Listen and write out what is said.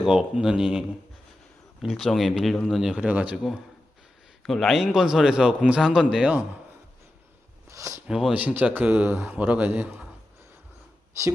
없느니 일정에 밀렸느니 그래가지고 라인 건설에서 공사한 건데요. 요번에 진짜 그 뭐라고 해야지?